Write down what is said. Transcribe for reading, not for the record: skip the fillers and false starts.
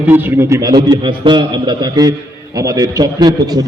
শ্রীমতী মালতী হাঁসদা, আমরা তাকে আমাদের চক্রের পক্ষ।